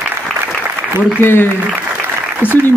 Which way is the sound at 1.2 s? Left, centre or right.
Left.